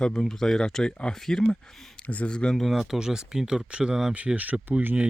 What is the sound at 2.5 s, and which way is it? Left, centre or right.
Speech, centre.